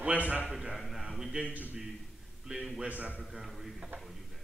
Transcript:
West Africa. Now we're going to be playing West African rhythm for you guys.